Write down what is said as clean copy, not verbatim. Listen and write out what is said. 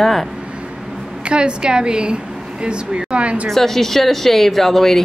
That? Because Gabby is weird. Lines are So she should have shaved all the way to